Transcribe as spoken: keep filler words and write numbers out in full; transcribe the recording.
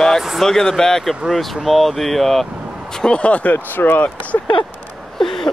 Back, look at the back of Bruce from all the uh, from all the trucks.